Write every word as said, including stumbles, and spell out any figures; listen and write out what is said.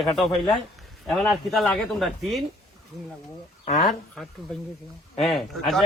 টাকাটাও পাইলাই। এখন আর কিতা লাগে তোমরা? টিন আর হ্যাঁ।